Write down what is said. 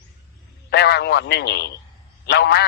แต่ว่างวดนี้เรามา